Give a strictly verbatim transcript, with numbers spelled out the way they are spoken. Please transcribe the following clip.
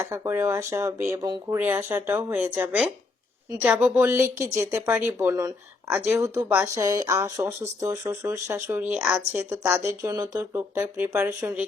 দেখা করেও আসা হবে এবং ঘুরে আসাটাও হয়ে যাবে। যাব বললেই কি যেতে পারি বলুন? আর যেহেতু বাসায় অসুস্থ শ্বশুর শাশুড়ি আছে, তো তাদের জন্য তো টুকটাক প্রিপারেশন।